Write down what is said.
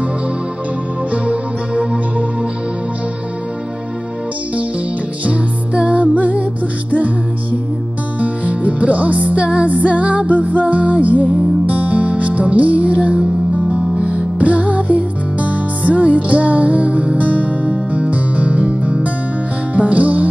Как часто мы блуждаем и просто забываем, что миром правит суета. Порой.